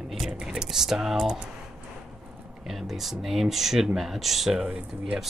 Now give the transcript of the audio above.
And here AWStyle, and these names should match. So we have